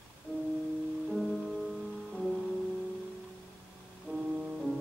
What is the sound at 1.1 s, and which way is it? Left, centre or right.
Music, centre.